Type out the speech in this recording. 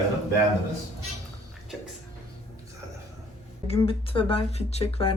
Beğendiniz. Çok güzel. Gün bitti ve ben fit check verdim.